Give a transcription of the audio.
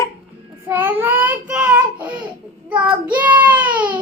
Doggy.